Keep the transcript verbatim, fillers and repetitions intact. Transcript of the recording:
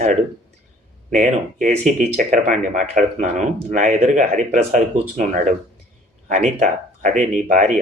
నేను ఏసీపీ చక్రపాణి మాట్లాడుతున్నాను. నా ఎదురుగా హరిప్రసాద్ కూర్చుని ఉన్నాడు. అనిత, అదే నీ భార్య.